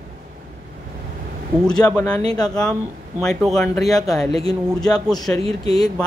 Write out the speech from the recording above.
ऊर्जा बनाने का काम माइटोकॉन्ड्रिया का है, लेकिन ऊर्जा को शरीर के एक भाग।